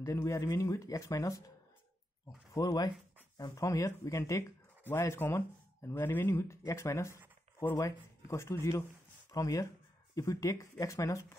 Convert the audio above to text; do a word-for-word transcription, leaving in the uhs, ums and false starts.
Then we are remaining with x minus four y, and from here we can take y as common, and we are remaining with x minus four y equals to zero. From here if we take x minus